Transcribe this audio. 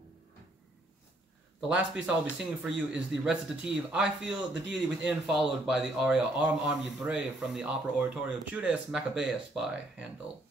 The last piece I'll be singing for you is the recitative I Feel the Deity Within, followed by the aria Arm, Arm Ye Brave from the opera oratorio Judas Maccabeus by Handel.